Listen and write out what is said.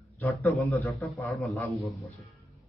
झट्टभन्दा झट्ट पहाडमा लागू गर्नुपर्छ।